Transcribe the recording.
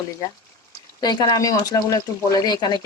কলিজা। তো এখানে আমি মশলাগুলো একটু বলে দিই। এখানে।